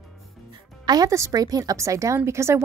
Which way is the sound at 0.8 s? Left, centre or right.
Right.